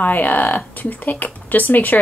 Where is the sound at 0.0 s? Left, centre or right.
Left.